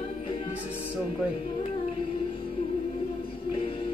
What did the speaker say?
This is so great.